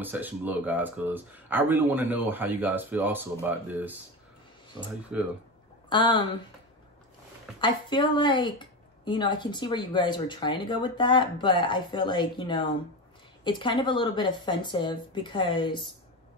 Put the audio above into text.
Section below, guys, because I really want to know how you guys feel also about this. So how you feel? I feel like, you know, I can see where you guys were trying to go with that, but I feel like, you know, it's kind of a little bit offensive because